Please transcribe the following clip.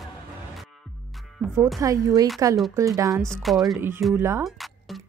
वो था यूएई का local dance called यूला।